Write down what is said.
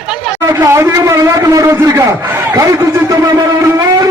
அதிகமா விளையாட்டு மாடு வச்சிருக்க. கைக்குச்சி தமிழ்.